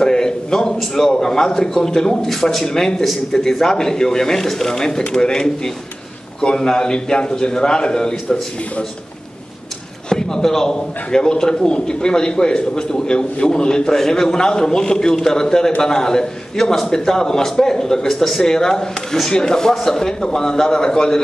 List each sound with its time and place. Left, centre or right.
0.0 s a sound: centre
0.7 s a man's voice: centre
10.0 s a man's voice: centre